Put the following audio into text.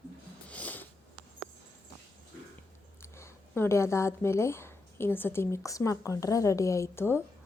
ನೋಡಿ, ಅದಾದಮೇಲೆ ಇನ್ನೊಂದು ಸತಿ ಮಿಕ್ಸ್ ಮಾಡಿಕೊಂಡ್ರೆ ರೆಡಿ ಆಯಿತು.